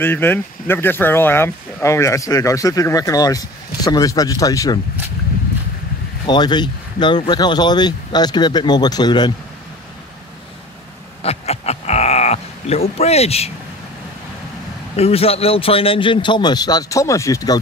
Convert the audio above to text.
Evening. Never guess where I am. Oh yes, here you go. See if you can recognise some of this vegetation. Ivy. No, recognise ivy? Let's give it a bit more of a clue then. Little bridge. Who was that little train engine? Thomas. That's Thomas used to go